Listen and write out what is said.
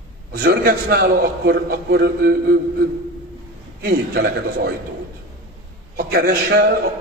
Ha zörgetsz nála, akkor ő kinyitja neked az ajtót. Ha keresel,